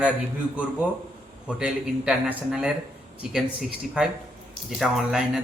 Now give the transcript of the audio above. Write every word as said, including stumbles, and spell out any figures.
Review করব hotel ইন্টারন্যাশনালের chicken sixty five, যেটা অনলাইনে।